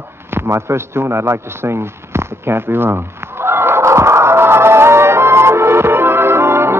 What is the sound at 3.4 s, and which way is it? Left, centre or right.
Music, right.